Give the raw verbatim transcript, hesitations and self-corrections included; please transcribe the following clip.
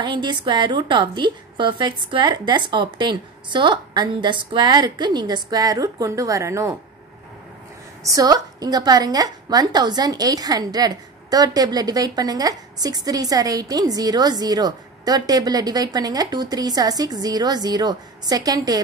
Find the square root of the perfect square thus obtained. So அந்த ஸ்கொயருக்கு நீங்கள் square root கொண்டு வரணும். So இங்கே பாருங்க, one thousand eight hundred third டேபிளை divide பண்ணுங்க. Six three are eighteen, zero zero. Third டேபிளை divide பண்ணுங்க. Two three are six, zero zero. Second table.